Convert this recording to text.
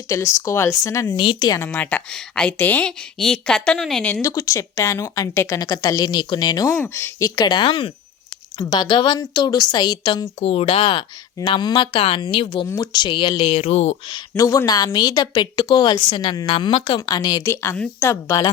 తెలుసుకోవాల్సిన నీతి అన్నమాట. అయితే ఈ కథను నేను ఎందుకు చెప్పాను అంటే కనుక తల్లి, నీకు నేను ఇక్కడ భగవంతుడు సైతం కూడా నమ్మకాన్ని వమ్ము చేయలేరు. నువ్వు నా మీద పెట్టుకోవాల్సిన నమ్మకం అనేది అంత బలం.